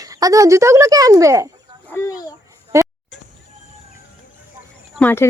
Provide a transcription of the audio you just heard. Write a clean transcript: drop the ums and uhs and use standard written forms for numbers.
আর তোমার জুতোগুলো কে আনবে? মাঠের।